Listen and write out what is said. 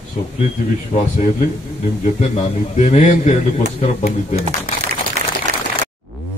So ಪ್ರೀತಿ ವಿಶ್ವಾಸ ಇರಲಿ, ನಿಮ್ ಜೊತೆ ನಾನಿದ್ದೇನೆ ಅಂತ ಹೇಳಲಿಕ್ಕೋಸ್ಕರ ಬಂದಿದ್ದೇನೆ.